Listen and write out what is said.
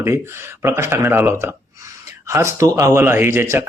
प्रकाश टाकण्यात आला होता. हाच तो अहवाल आहे ज्याच्या.